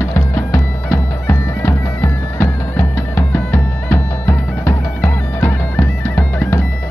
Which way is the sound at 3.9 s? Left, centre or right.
Left.